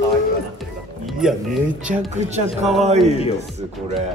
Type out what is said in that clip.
いや、めちゃくちゃ可愛いです、これ。